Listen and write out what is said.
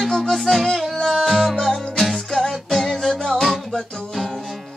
Ko kasi alam ang diskarte sa taong bato.